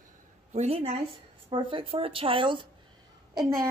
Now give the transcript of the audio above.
Really nice. It's perfect for a child. And then